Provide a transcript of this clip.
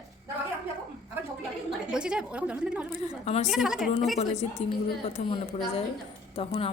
বলছি যে ওরকম জন্মদিনের দিন অর্ডার করিস না। আমার সেই পুরোনো কলেজের দিনগুলোর কথা মনে পড়ে যায় তখন।